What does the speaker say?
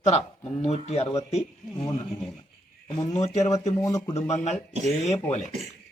363. 363 കുടുംബങ്ങൾ ഇതേപോലെ.